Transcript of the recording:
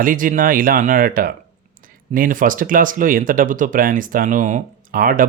అలీ జిన్నా ఇలా అన్నాడట, నేను ఫస్ట్ క్లాస్లో ఎంత డబ్బుతో ప్రయాణిస్తానో ఆ డబ్బు.